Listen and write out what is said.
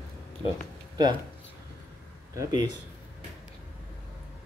Loh, udah habis.